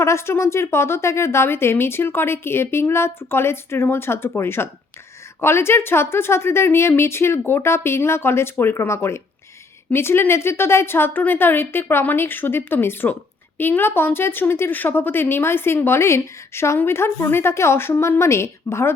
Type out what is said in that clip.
স্বরাষ্ট্রমন্ত্রীর পদত্যাগের দাবিতে মিছিল করে পিংলা কলেজ তৃণমূল ছাত্র পরিষদ। কলেজের ছাত্রছাত্রীদের নিয়ে মিছিল গোটা পিংলা কলেজ পরিক্রমা করে। মিছিলের নেতৃত্ব দেয় ছাত্রনেতা ঋত্বিক প্রামাণিক, সুদীপ্ত মিশ্র। পিংলা পঞ্চায়েত সমিতির সভাপতি নিমাই সিং বলেন, সংবিধান প্রণেতাকে অসম্মান মানে ভারত।